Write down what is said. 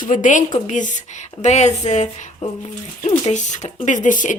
Швиденько, без, ну, десь так, без